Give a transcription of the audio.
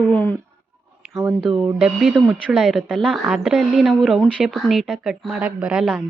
ಒಂದು ಡಬ್ಬಿದು ಮುಚ್ಚಳ ಇರುತ್ತಲ್ಲ, ಅದರಲ್ಲಿ ನಾವು ರೌಂಡ್ ಶೇಪಿಗೆ ನೀಟಾಗಿ ಕಟ್ ಮಾಡೋಕ್ಕೆ ಬರಲ್ಲ.